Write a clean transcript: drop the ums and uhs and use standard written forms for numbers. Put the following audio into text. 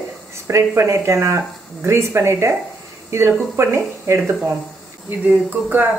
Spread பண்ணியிருக்கேன் நான், grease பண்ணிவிட்டு இதில் குக் பண்ணி எடுத்துப்போம். இது குக்.